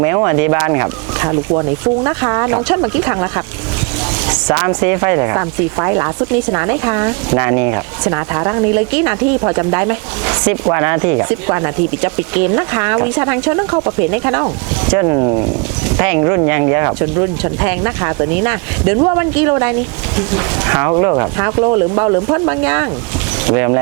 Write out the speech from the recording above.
แมวที่บ้านครับ ค่ะลูกวัวในฟูงนะคะ น้องชนมากี่ครั้งแล้วครับ 3-4ไฟเลยครับ 3-4ไฟต์ล่าสุดนี้ชนะไหนคะ หน้านี้ครับ ชนะทารังนี้เลยกี่นาทีพอจำได้ไหม 10 กว่านาทีครับ 10 กว่านาทีปิดจะปิดเกมนะคะ วิชาทางชนต้องเข้าประเภทไหนคะน้อง จนแท่งรุ่นอย่างเดียวครับ ชนรุ่นชนแทงนะคะ ตัวนี้นะเดินวัววันกิโลได้นี่ 5-6 โลครับ 5 โลหรือเบาหรือพ้นบางอย่าง เริ่มแล้ว